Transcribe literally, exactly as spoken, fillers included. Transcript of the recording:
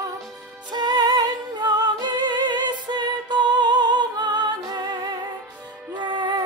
생명 있을 동안에.